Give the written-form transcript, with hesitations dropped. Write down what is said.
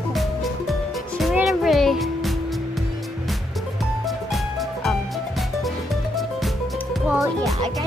So we're gonna be, well, yeah, I got.